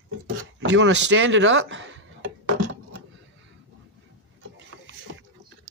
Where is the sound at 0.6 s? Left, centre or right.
Right.